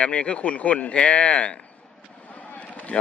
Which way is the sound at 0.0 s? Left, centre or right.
Left.